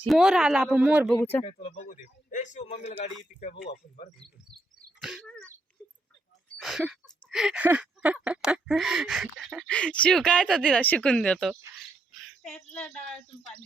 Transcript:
मोर आला, आपण मोर बघू चल. काय तुला बघू दे. ए शिव, मम्मीला गाडी येते काय बघू आपण बरं का इथून. शिव काय तर तिला शिकून देतो. त्यातल्या डाळातून पाणी.